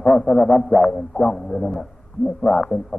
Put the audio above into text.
เพราะสารวัตรใหญ่มันจ้องอยู่นั่นน่ะนึกว่าเป็นข